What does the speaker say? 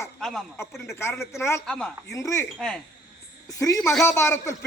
ஆமா. அப்படின்ற காரணத்தினால் இன்று ஸ்ரீ மகாபாரதத்தில்.